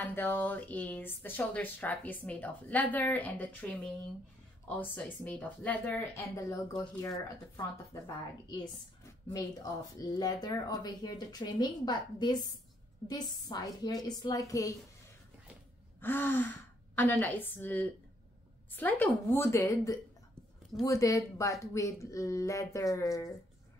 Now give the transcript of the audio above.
Handle is, the shoulder strap is made of leather, and the trimming also is made of leather, and the logo here at the front of the bag is made of leather over here, the trimming. But this side here is like a, I don't know, it's like a wooded but with leather.